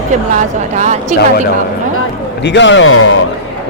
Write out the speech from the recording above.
ဖြစ်မလားဆိုတာဒါကြည့်မှသိမှာပေါ့နော်။ အဓိကတော့